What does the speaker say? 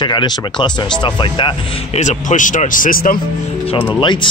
Check out instrument cluster and stuff like that. Here's a push start system. Turn on the lights.